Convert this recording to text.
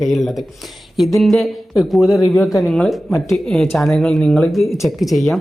കയ്യിലുള്ളത്. ഇതിന്റെ കൂടുതൽ റിവ്യൂ ഒക്കെ നിങ്ങൾ മറ്റ് ചാനലുകളിൽ നിങ്ങൾക്ക് ചെക്ക് ചെയ്യാം.